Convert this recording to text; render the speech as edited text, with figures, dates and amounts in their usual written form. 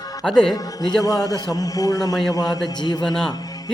ಅದೇ ನಿಜವಾದ ಸಂಪೂರ್ಣಮಯವಾದ ಜೀವನ.